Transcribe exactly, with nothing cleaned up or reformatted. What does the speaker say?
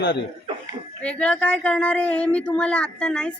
वेगळं काय करणार आहे हे मी तुम्हाला आत्ता नाही.